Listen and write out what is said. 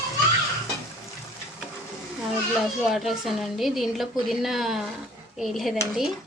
4 గ్లాసులు వాటర్ వేసానండి. దీంట్లో పుదీనా వేయలేదండి.